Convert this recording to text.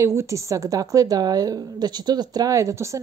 Utisak, dakle, da će to da traje, da to sve.